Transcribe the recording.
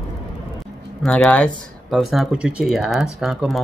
Nah guys, barusan aku cuci ya. Sekarang aku mau